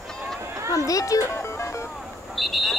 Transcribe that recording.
Mom, did you?